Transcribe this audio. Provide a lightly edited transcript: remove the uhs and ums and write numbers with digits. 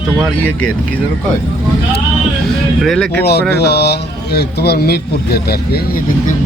তোমার ইয়ে গেট কি যেন কয়, রেলে গেট করে না? তোমার মিরপুর গেট আর কি, এদিক দিয়ে।